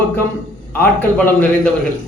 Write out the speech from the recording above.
பக்கம் ஆட்கள் பலம் நிறைந்தவர்கள்.